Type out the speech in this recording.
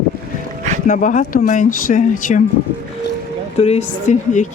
Набагато менше, ніж туристи, які.